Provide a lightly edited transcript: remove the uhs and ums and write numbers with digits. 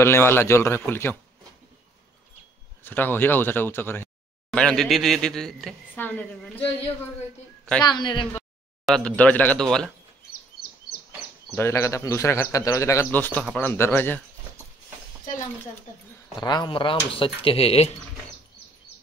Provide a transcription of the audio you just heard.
जलने वाला जल रहे फूल क्यों? सटा हो ही का सटा ऊंचा करे। मैडम दे दे दे दे दे। सामने रे। काय? सामने रे। दरवाजा लगा दो वाला, दरवाजा लगा दो। अपना दूसरा घर का दरवाजा लगा दो दोस्तों, अपना दरवाजा। चल हम चलते हैं। राम राम सत्य है।